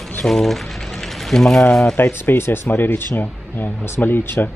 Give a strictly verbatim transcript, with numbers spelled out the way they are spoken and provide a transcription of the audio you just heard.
So, yung mga tight spaces, marireach nyo. Ayan, mas maliit siya.